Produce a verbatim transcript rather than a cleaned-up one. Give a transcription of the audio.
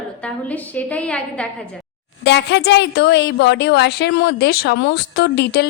তাহলে সেটাই আগে দেখা যাক। দেখা যায় তো এই বডি ওয়াশের মধ্যে সমস্ত ডিটেল।